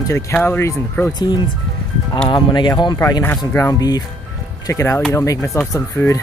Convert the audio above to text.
To the calories and the proteins. When I get home, I'm probably gonna have some ground beef. Check it out, you know, make myself some food.